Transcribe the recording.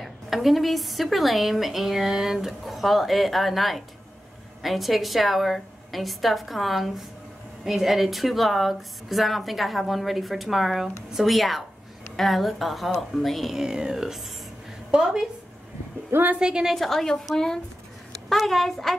I'm gonna be super lame and call it a night. I need to take a shower. I need to stuff Kongs. I need to edit 2 vlogs because I don't think I have one ready for tomorrow. So we out. And I look a hot mess. Bobbies, you want to say goodnight to all your friends? Bye guys. I